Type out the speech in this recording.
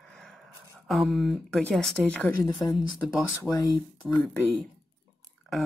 But yeah, Stagecoach in the Fens, the Busway, Route B.